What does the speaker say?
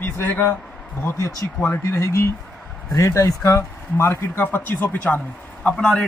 Piece रहेगा, बहुत ही अच्छी क्वालिटी रहेगी। रेट है इसका मार्केट का 2595, अपना रेट।